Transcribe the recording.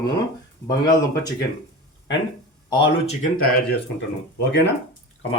బంగాళదుంప chicken and ఆలు chicken తయారు చేసుకుంటున్నాం. ఓకేనా? కమా.